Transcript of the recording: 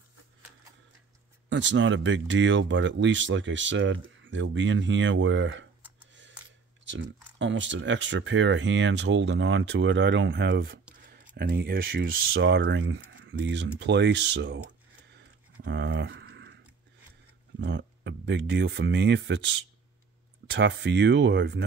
That's not a big deal, but at least, like I said, they'll be in here where it's almost an extra pair of hands holding on to it. I don't have any issues soldering these in place, so not a big deal for me. If it's tough for you, or I've